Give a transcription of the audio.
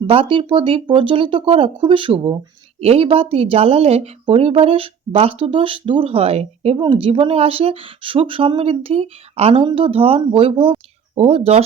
বাতির প্রদীপ প্রজ্বলিত করা খুবই শুভ। এই বাতি জ্বালালে পরিবারের বাস্তুদোষ দূর হয় এবং জীবনে আসে সুখ সমৃদ্ধি, আনন্দ, ধন, বৈভব ও যশ।